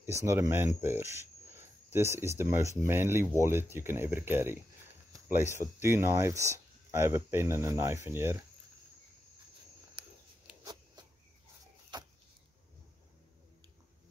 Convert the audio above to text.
Is not a man purse. This is the most manly wallet you can ever carry. Place for two knives. I have a pen and a knife in here.